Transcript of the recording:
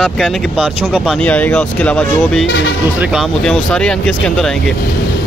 आप कहने कि बारिशों का पानी आएगा, उसके अलावा जो भी दूसरे काम होते हैं वो सारे इनके इसके अंदर आएंगे।